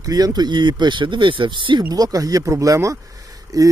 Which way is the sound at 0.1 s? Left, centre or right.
Right.